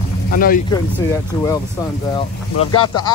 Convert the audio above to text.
I know you couldn't see that too well, the sun's out, but I've got the